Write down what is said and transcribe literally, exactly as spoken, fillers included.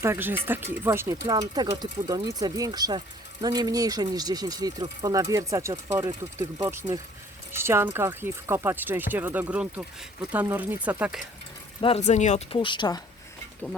Także jest taki właśnie plan, tego typu donice większe, no nie mniejsze niż dziesięć litrów, ponawiercać otwory tu w tych bocznych ściankach i wkopać częściowo do gruntu, bo ta nornica tak bardzo nie odpuszcza. Tu